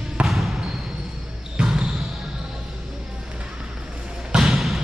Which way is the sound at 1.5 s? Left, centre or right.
Centre.